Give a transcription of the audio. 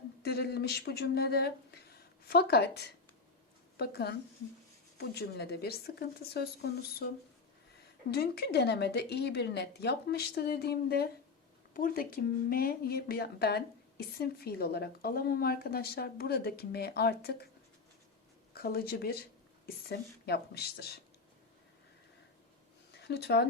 Dirilmiş bu cümlede. Fakat bakın, bu cümlede bir sıkıntı söz konusu. Dünkü denemede iyi bir net yapmıştı dediğimde buradaki M'yi ben isim fiil olarak alamam arkadaşlar. Buradaki M artık kalıcı bir isim yapmıştır. Lütfen.